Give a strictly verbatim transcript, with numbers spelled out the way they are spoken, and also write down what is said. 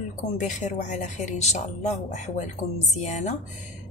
كلكم بخير وعلى خير ان شاء الله، واحوالكم مزيانه.